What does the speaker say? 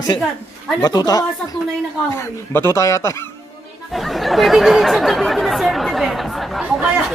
Bigat. Ano to Batuta? Gawa sa tunay na kahoy? Batuta yata. Pwede nyo rin siyang gamitin na self-defense. O kaya,